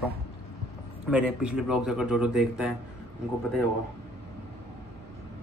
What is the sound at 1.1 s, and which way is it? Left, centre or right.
Speech, centre.